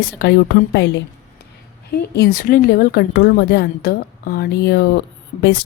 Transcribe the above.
सकाळी उठून प्यायले. हे इन्सुलिन लेवल कंट्रोलमध्ये आणतं आणि बेस्ट.